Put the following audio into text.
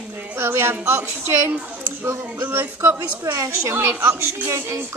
Well, we have oxygen. We've got respiration, we need oxygen and